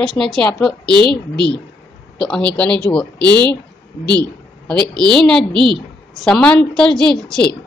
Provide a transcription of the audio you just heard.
પ્રશ્ન છે આપણો એ ડી. તો અહીં કને જુઓ, એ ડી. હવે એ ના ડી સમાંતર જે છે.